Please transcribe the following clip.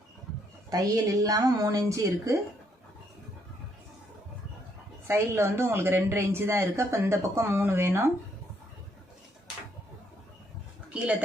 தையல் இல்லாமல் 3 இன்ச்சு இருக்குது. சைடில் வந்து உங்களுக்கு 2.5 இன்ச்சு தான் இருக்குது. அப்போ இந்த பக்கம் 3 வேணும். கீழே.